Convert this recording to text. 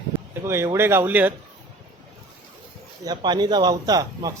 हे बघा, एवढे गावले आहेत. या पाणीचा वाहता मागच्या.